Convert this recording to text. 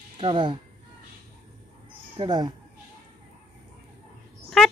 কারা কেডা?